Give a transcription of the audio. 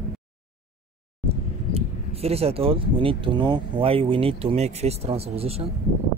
First at all, we need to know why we need to make phase transposition.